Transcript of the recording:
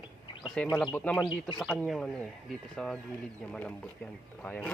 Kasi malambot naman dito sa kanyang ano eh, dito sa gilid niya malambot yan. Kayang.